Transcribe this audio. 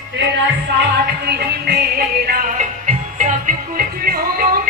तेरा साथ ही मेरा सब कुछ हो।